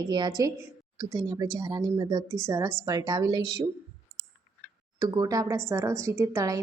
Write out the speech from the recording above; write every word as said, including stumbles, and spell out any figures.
ગયા છે. તો તેને આપણે ઝારાની મદદથી સરસ પલટાવી લઈશું. તો ગોટા આપણા સરસ રીતે તળાઈ.